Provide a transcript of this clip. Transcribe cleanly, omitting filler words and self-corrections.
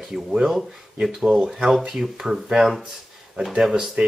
You will. It will help you prevent a devastation.